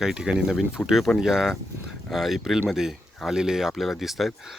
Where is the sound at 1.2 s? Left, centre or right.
Centre.